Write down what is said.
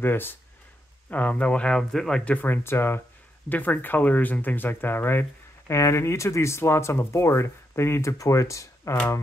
This that will have like different colors and things like that, right? And in each of these slots on the board, they need to put